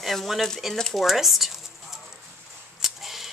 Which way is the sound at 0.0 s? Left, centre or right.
Centre.